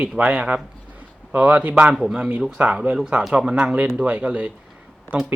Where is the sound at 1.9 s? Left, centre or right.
Centre.